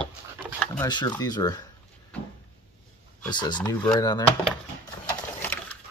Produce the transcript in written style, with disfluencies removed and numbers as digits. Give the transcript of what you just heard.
I'm not sure if these are, this says New Bright on there.